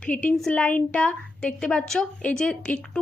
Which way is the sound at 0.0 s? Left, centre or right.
Left.